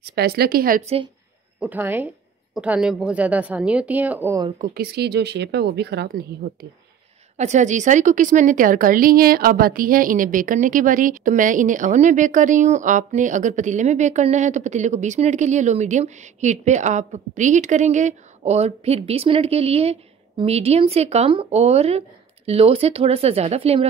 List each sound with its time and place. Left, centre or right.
0.0 s speech: right
1.6 s a woman's voice: centre
4.5 s speech: right
7.3 s a woman's voice: right